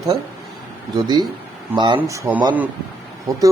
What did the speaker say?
কোথায়? যদি মান সমান হতেও।